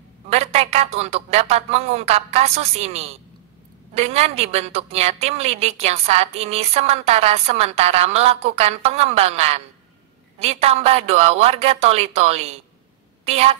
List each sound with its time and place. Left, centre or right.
0.3 s a woman's voice: right